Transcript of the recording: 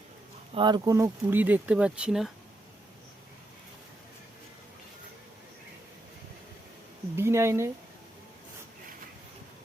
আর কোনো কুড়ি দেখতে পাচ্ছি না। B9-এ।